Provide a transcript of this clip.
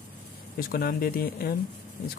इसको नाम दे दिए M, इसको।